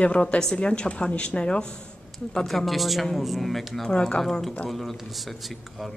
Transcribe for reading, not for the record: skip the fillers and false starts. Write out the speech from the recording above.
Եվրոտեսիլյան չափանիշներով պատգամավորներին։ Ես չեմ ուզում մեկնաբանել, դուք բոլորդ լսեցիք։